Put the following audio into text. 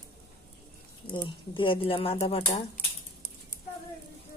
দিয়ে দিলাম আদা বাটা।